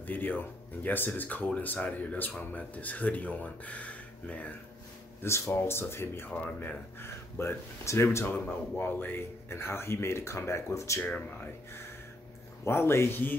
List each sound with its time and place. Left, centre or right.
0.0 s speech: left
5.2 s speech: left
11.0 s speech: left
12.6 s speech: left